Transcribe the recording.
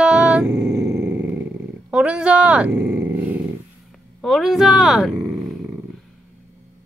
오른손, 오른손.